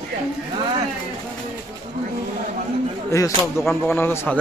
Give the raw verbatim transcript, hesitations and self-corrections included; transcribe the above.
এই সব দোকান ফোকান সাজা।